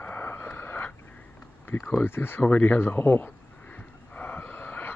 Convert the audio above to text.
Because this already has a hole.